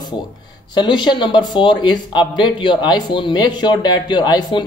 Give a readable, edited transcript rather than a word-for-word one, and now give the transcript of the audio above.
4. Solution number 4 is update your iPhone. Make sure that your iPhone